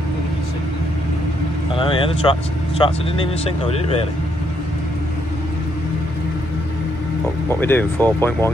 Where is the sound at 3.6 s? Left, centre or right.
Centre.